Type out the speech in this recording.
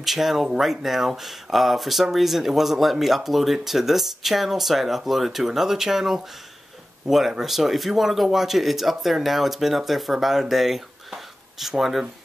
Channel right now. For some reason, it wasn't letting me upload it to this channel, so I had to upload it to another channel. Whatever. So if you want to go watch it, it's up there now. It's been up there for about a day. Just wanted to